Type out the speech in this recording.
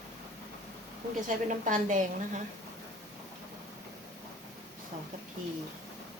กุ้งจะใช้เป็นน้ำตาลแดงนะคะ2 ทัพพี